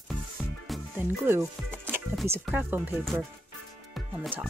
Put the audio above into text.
Then glue a piece of craft foam paper on the top.